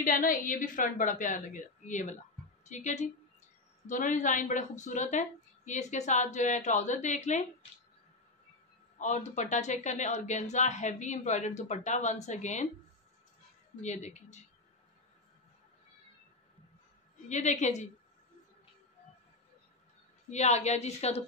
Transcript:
है ना, ये भी फ्रंट बड़ा प्यारा लगेगा ये वाला, ठीक है जी। दोनों डिज़ाइन बड़े खूबसूरत हैं। ये इसके साथ जो है ट्राउज़र देख लें और दुपट्टा चेक कर लें, और गेंजा हैवी एम्ब्रॉयडर्ड दुपट्टा वंस अगेन। ये देखें जी, ये देखें जी, ये आ गया जी इसका।